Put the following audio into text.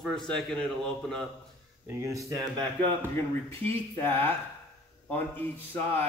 For a second, it'll open up, and you're gonna stand back up. You're gonna repeat that on each side.